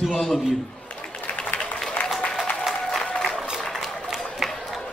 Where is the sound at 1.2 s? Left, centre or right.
Left.